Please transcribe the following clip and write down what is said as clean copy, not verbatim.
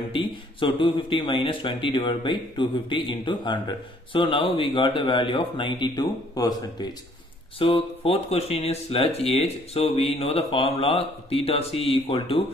20. So 250 minus 20 divided by 250 into 100. So now we got the value of 92%. So fourth question is sludge age. So we know the formula theta C equal to